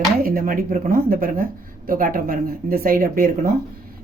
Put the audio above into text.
இந்த மடிப்பு இருக்கணும். இந்த பாருங்கள், இதோ காட்டுறேன் பாருங்கள். இந்த சைடு அப்படியே இருக்கணும்.